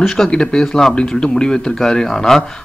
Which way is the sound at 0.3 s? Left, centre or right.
Centre.